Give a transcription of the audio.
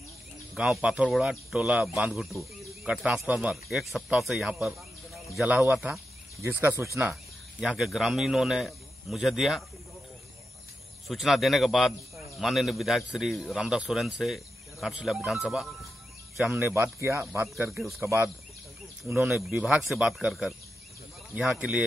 गांव पाथरगोड़ा टोला बांधघुटू का ट्रांसफार्मर एक सप्ताह से यहां पर जला हुआ था, जिसका सूचना यहां के ग्रामीणों ने मुझे दिया। सूचना देने के बाद माननीय विधायक श्री रामदास सोरेन से घाटशिला विधानसभा से हमने बात किया। बात करके उसके बाद उन्होंने विभाग से बात कर कर यहाँ के लिए।